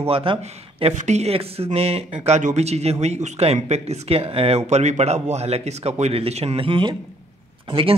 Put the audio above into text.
हुआ था। FTX ने का जो भी चीज़ें हुई उसका इम्पैक्ट इसके ऊपर भी पड़ा, वो हालांकि इसका कोई रिलेशन नहीं है, लेकिन।